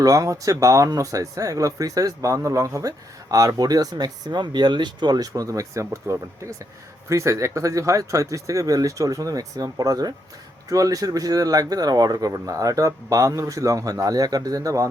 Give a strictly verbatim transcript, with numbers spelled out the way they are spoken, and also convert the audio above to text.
Long হচ্ছে বাউন্ন size. হ্যাঁ, এগুলো ফ্রি সাইজ, বাউন্ন লং হবে। আর বডি আছে ম্যাক্সিমাম বিয়াল্লিশ চুয়াল্লিশ পর্যন্ত ম্যাক্সিমাম পড়তে পারবেন, ঠিক আছে? ফ্রি সাইজ একটা সাইজই হয়, ছয়ত্রিশ থেকে বিয়াল্লিশ চুয়াল্লিশ পর্যন্ত ম্যাক্সিমাম পরা যাবে। চুয়াল্লিশের বেশি যাদের লাগবে তারা অর্ডার করবেন না। আর এটা বাউন্নর বেশি লং হয় না, আলিয়া কাট ডিজাইনটা বাউন্ন।